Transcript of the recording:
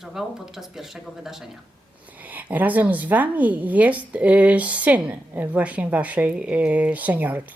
Podczas pierwszego wydarzenia. Razem z wami jest syn właśnie waszej seniorki.